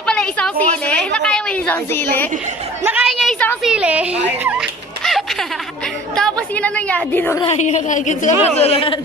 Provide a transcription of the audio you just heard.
Pala isang sili. Nakain mo isang sili? Nakain niya isang sili. Tapos inano niya, dinura niya kagad sa basurahan.